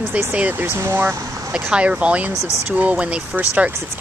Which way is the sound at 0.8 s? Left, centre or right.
Right.